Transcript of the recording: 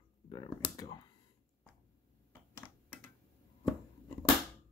There we go.